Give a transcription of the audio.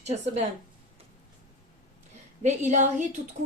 Ben. Ve ilahi tutku.